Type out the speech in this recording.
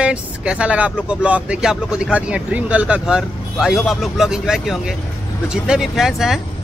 Friends, कैसा लगा आप लोग को ब्लॉग? देखिए आप लोग को दिखा दिए ड्रीम गर्ल का घर। तो I hope आप लोग ब्लॉग एंजॉय किए होंगे। तो जितने भी फैंस हैं।